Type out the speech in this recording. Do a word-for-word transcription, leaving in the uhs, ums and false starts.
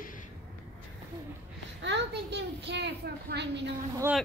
I don't think they would care if we're climbing on them. Look.